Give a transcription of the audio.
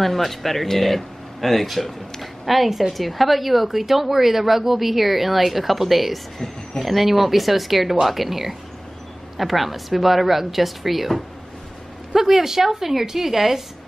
Much better today. Yeah, I think so too. I think so too. How about you, Oaklee? Don't worry, the rug will be here in like a couple days. And then you won't be so scared to walk in here. I promise. We bought a rug just for you. Look, we have a shelf in here too, you guys.